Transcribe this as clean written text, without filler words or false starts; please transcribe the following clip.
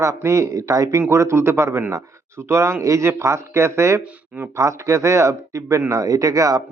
আপনি টাইপিং করে তুলতে পারবেন না। সুতরাং এই যে ফার্স্ট ক্যাশে টিপবেন না, এটাকে।